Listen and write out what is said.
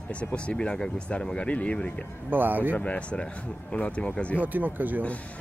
E se possibile anche acquistare magari libri, che Bravi. Potrebbe essere un'ottima occasione. Un'ottima occasione.